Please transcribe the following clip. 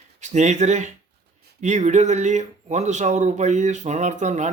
ಸ್ನೇಹಿತರೆ, ಈ ವಿಡಿಯೋದಲ್ಲಿ 1000 ರೂಪಾಯಿ ಸ್ಮರಣಾರ್ಥ ನಾಣ್ಯ.